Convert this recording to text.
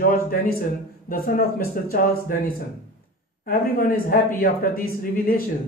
George Dennison, the son of Mr. Charles Dennison. Everyone is happy after these revelations.